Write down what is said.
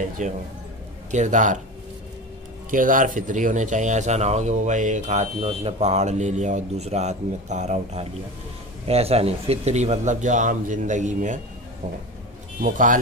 लहजे हों। किरदार फ़ितरी होने चाहिए। ऐसा ना हो कि वो भाई एक हाथ में उसने पहाड़ ले लिया और दूसरा हाथ में तारा उठा लिया, ऐसा नहीं। फ़ितरी मतलब जो आम ज़िंदगी में हो।